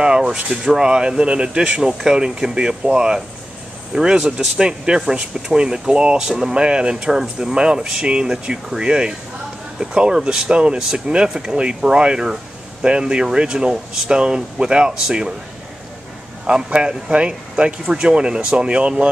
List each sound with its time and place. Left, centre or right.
0.0 s speech: centre
16.4 s speech: centre